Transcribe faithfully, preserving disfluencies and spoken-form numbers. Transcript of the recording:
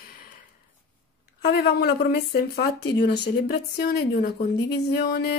Avevamo la promessa infatti di una celebrazione, di una condivisione.